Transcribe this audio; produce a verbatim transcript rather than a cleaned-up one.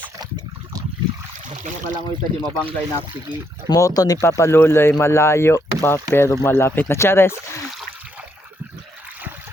Basta makalangoy ta di mabangkay na sige. Motto ni Papa Loloy, malayo pa pero malapit na. Chares!